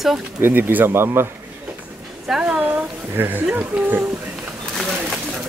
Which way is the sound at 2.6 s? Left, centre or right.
Right.